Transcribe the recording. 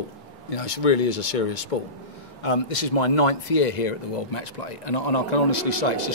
You know, it really is a serious sport. This is my ninth year here at the World Matchplay, and I can honestly say it's just